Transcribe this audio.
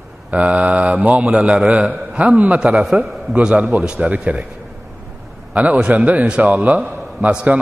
Muomalalari, hamma tarafi go'zal bo'lishlari kerak. Ana o'shanda inshaalloh maskan.